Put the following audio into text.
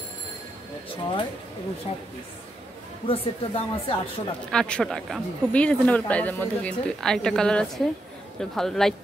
6 এবং 7 পিস। পুরো সেটটার দাম আছে 800 টাকা। 800 টাকা, খুবই রিজনেবল প্রাইসের মধ্যে কিন্তু। আরেকটা কালার আছে ভালো লাইট।